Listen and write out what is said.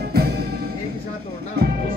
एक ही साथ तोड़ना।